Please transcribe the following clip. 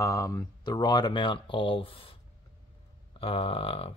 The right amount of